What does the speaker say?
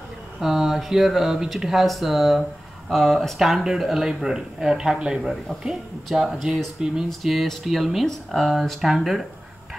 Here which it has a standard library, a tag library. Okay, JSP means JSTL means standard.